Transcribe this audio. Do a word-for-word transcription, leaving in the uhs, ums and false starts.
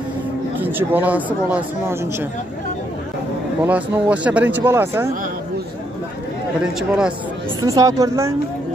Ikkinchi bolasi, bolasi xunojincha. Bolasi novvoscha, birinchi bolasi, ha? Birinchi bolasi. Sutini sog'ib ko'rdilarmi?